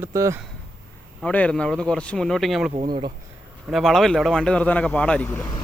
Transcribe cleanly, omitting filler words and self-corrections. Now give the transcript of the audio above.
അടുത്ത് അവിടെയായിരുന്നു. അവിടെ നിന്ന് കുറച്ച് മുന്നോട്ടേക്ക് നമ്മൾ പോകുന്നു കേട്ടോ. ഇവിടെ വളവില്ല, അവിടെ വണ്ടി നിർത്താനൊക്കെ പാടായിരിക്കുമല്ലോ.